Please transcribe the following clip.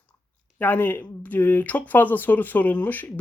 Yani çok fazla soru sorulmuş.